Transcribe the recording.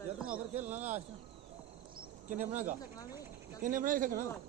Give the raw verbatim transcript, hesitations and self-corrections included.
यार तू ओवर खेलना लास्ट किन्ने बनागा, किन्ने बनाई सकना?